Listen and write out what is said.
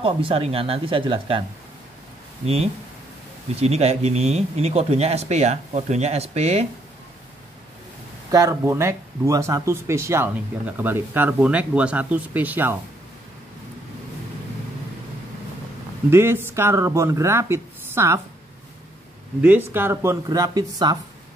Kok bisa ringan? Nanti saya jelaskan. Nih, di sini kayak gini. Ini kodenya SP ya, kodenya SP Carbonex 21 spesial nih, biar nggak kebalik. Carbonex 21 spesial. This carbon graphite shaft, this carbon graphite shaft.